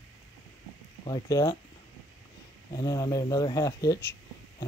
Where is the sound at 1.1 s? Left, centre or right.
Centre.